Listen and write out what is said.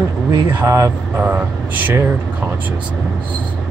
We have a shared consciousness.